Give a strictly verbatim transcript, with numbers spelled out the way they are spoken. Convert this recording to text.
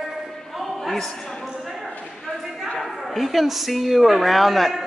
He's, he can see you around that.